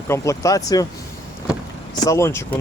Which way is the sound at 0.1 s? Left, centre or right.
Centre.